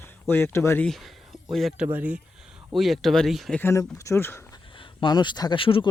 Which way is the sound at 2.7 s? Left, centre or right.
Centre.